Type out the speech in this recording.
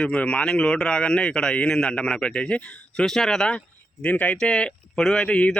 Morning load రాగానే ఇక్కడ ఈనిందంట మనకు వచ్చేసి. చూసినారు కదా, దీనికైతే పొడవు అయితే ఈ.